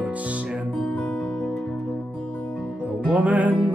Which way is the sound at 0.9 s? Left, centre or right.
Left.